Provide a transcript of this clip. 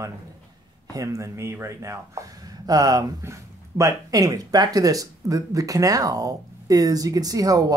On him than me right now. But anyways, back to this. The canal is, you can see how